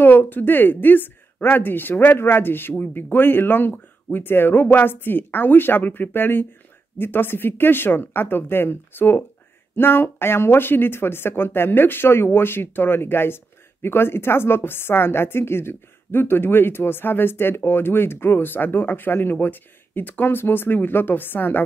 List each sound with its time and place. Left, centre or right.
0.0 s a woman's voice: left